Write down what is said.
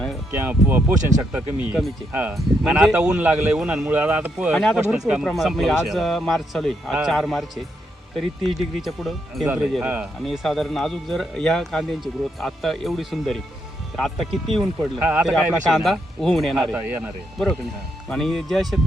किंवा पोषण क्षमता कमी आहे. कमीच आहे. हा, आणि आता ऊन लागलंय, उन्हामुळे आता आणि आता भरपूर पोषणाचं काम संपला प्रमाणात म्हणजे आज विषय आता. मार्च चालू आहे, आज 4 मार्च आहे, तरी 30 डिग्रीच्या पुढं टेम्परेचर आहे. आणि साधारण अजून जर या कांद्यांची ग्रोथ आता एवढी सुंदर आहे, तर आता किती येऊन पडलं तरी आपला आता काय विषय कांदा होऊन येणार आहे. आता येणार आहे. बरोबर की नाही? आणि ज्या शेत